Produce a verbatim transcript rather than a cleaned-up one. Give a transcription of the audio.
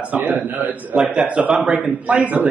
Something Yeah, no, it's like that. So if I'm breaking the planes of